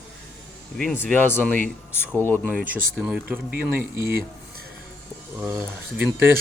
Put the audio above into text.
Він зв'язаний з холодною частиною турбіни, і він теж.